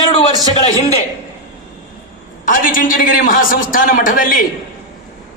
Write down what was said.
2 ವರ್ಷಗಳ ಹಿಂದೆ ಆದಿಚುಂಚನಗಿರಿ ಮಹಾಸಂಸ್ಥಾನ ಮಠದಲ್ಲಿ.